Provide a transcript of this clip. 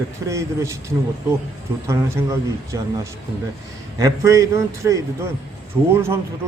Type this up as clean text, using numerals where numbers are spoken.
트레이드를 시키는 것도 좋다는 생각이 있지 않나 싶은데, FA든 트레이드든 좋은 선수를